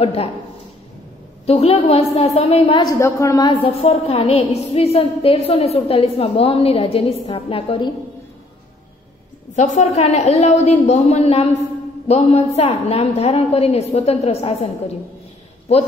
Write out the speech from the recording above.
18. તુઘલક વંશના સમયમાં જ દખણમાં ઝફર ખાને ઈસવીસન 1347માં બહમની રાજ્યની સ્થાપના કરી. ઝફર ખાને અલ્લાઉદ્દીન બહમન શાહ નામ ધારણ કરીને સ્વતંત્ર શાસન કર્યું.